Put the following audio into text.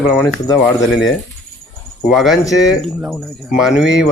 प्रमाणे सुद्धा वाढ झालेली आहे. वाघांचे मानवी.